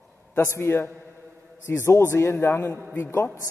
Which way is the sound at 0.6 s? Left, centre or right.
Left.